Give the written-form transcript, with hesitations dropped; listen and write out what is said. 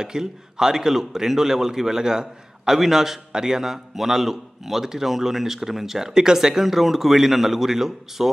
అఖిల్, హారికలు రెండో లెవెల్కి వెళ్ళగా అవినాష్, హర్యానా, మొనాల్లు మొదటి రౌండ్లోనే నిష్క్రమించారు. ఇక సెకండ్ రౌండ్కు వెళ్లిన నలుగురిలో.